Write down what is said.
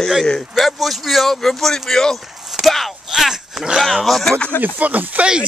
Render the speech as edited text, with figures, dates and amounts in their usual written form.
That pushed me off. That pushed me off. Pow! Ah, pow. I put you in your fucking face.